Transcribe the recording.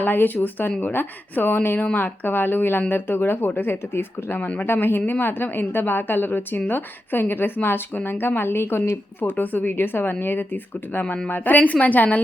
అలాగే చూస్తాను కూడా. సో నేను మా అక్క వాళ్ళు వీళ్ళందరితో కూడా ఫొటోస్ అయితే తీసుకుంటున్నాం అనమాట. మెహందీ మాత్రం ఎంత బాగా కలర్ వచ్చిందో. సో ఇంకా డ్రెస్ మార్చుకున్నాక మళ్ళీ కొన్ని ఫొటోస్, వీడియోస్ అవన్నీ అయితే తీసుకుంటున్నాం అనమాట. ఫ్రెండ్స్, మా ఛానల్.